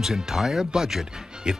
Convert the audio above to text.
Entire budget, it